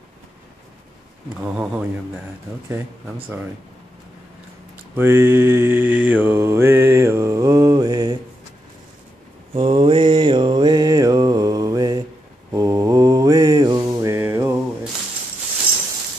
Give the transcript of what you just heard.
Oh, you're mad. Okay, I'm sorry. Way, oh, way, oh, way. Oh, way, oh, way, oh, way. Oh, way, oh, way, oh, way.